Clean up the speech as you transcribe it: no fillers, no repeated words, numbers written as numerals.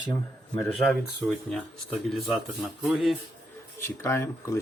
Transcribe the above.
Мережа відсутня. Стабілізатор напруги. Чекаємо, коли.